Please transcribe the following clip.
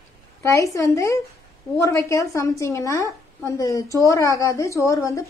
Rice வந்து ஊற வைக்காத சமைச்சிங்கன்னா வந்து சோறு ஆகாது, சோறு வந்து.